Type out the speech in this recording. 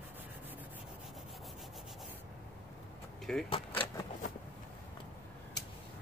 Okay.